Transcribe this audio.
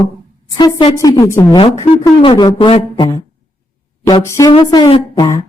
샅샅이 뒤지며 킁킁거려 보았다. 역시 허사였다.